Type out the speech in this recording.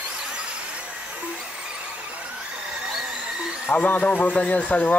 Abandon pour Daniel Salva.